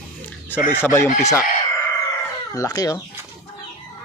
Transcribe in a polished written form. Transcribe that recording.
Sabay-sabay yung pisa. Laki oh.